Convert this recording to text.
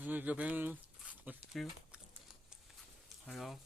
Hello.